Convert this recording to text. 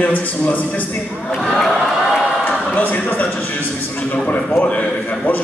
Súhlasíte s tým? To dosť jednoznačne, čiže si myslím, že to je úplne v pohode. Richard, môžeš.